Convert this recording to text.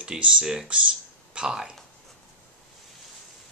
56 pi.